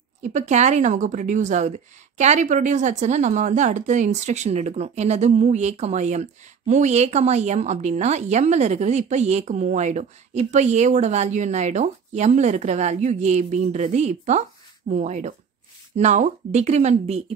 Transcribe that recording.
இப்போ கேரி நமக்கு ப்ரொடியூஸ் ஆகுது. கேரி ப்ரொடியூஸ் ஆச்சுன்னா நம்ம வந்து அடுத்த இன்ஸ்ட்ரக்ஷன் எடுக்கணும். என்னது? Move A comma M. Move A comma M அப்படின்னா எம்மில் இருக்கிறது இப்போ ஏக்கு மூவ் ஆகிடும். இப்போ ஏவோட வேல்யூ என்ன ஆகிடும்? எம்மில் இருக்கிற வேல்யூ ஏபின்றது இப்போ மூவ் ஆகிடும். Now decrement B.